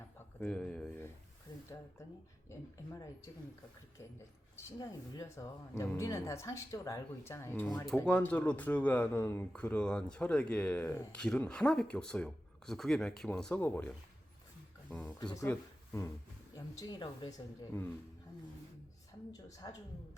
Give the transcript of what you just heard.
아팠거든요. 예. 그러니까 했더니 MRI 찍으니까 그렇게 이제 신경이 눌려서 이제 우리는 다 상식적으로 알고 있잖아요. 종아리가 고관절로 들어가는 그러한 혈액의 길은 하나밖에 없어요. 그래서 그게 막히면 썩어버려. 그러니까 그래서 그게 염증이라고 그래서 이제 한 3주, 4주.